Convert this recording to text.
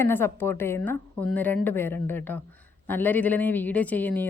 എന്നെ സപ്പോർട്ട് ചെയ്യുന്ന ഒന്ന് രണ്ട് പേരുണ്ട് കേട്ടോ. നല്ല രീതിയിൽ നീ വീഡിയോ ചെയ്യും, നീ.